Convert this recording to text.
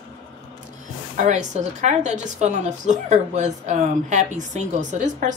All right, so the card that just fell on the floor was Happy Single. So this person